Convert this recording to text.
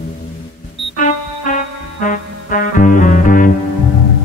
(no speech)